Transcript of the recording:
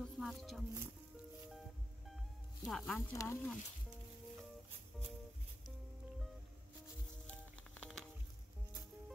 ស្មាទៅចំដាក់បានច្រើនហើយ។